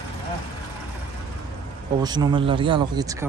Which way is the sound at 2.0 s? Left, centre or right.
Centre.